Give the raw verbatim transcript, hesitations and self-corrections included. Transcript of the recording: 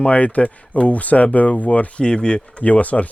Маєте у себе в архіві, є у вас архів.